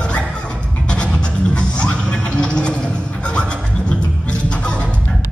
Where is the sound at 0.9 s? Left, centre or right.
Centre.